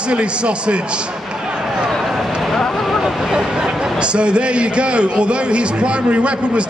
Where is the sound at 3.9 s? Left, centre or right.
Right.